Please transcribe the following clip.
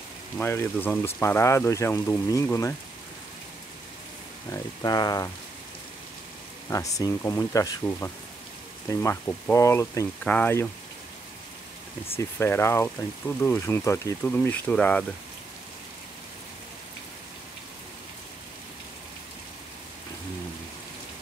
A maioria dos ônibus parados, hoje é um domingo, né? Aí tá assim, com muita chuva. Tem Marco Polo, tem Caio, tem Ciferal, tem tudo junto aqui, tudo misturado.